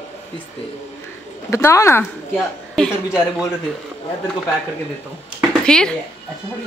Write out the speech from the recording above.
पिस्ते। बताओ ना। क्या सर बेचारे बोल रहे थे यार तेरे को पैक करके देता हूँ। फिर? अच्छा।